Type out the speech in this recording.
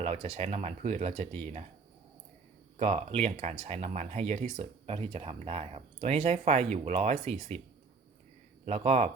เราจะใช้น้ำมันพืชเราจะดีนะ ก็เลี่ยงการใช้น้ำมันให้เยอะที่สุดเท่าที่จะทำได้ครับ ตัวนี้ใช้ไฟอยู่ 140 แล้วก็